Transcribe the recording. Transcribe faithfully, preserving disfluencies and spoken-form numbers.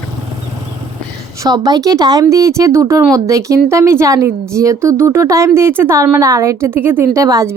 সবাইকে টাইম দিয়েছে দুটোর মধ্যে, কিন্তু আমি জানি যেহেতু দুটো টাইম দিয়েছে তার মানে আড়াইটে থেকে তিনটে বাজবে।